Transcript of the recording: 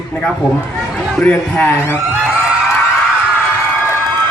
นะครับผม เรือนแพครับ